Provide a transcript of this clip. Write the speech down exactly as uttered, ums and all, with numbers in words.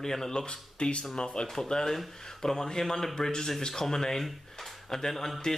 And it looks decent enough, I'll put that in. But I want him on the bridges if he's coming in. And then on this.